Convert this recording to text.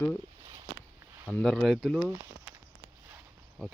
అందరు రైతులు.